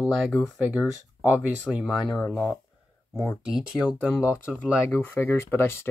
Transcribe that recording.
Lego figures. Obviously mine are a lot more detailed than lots of Lego figures, but I still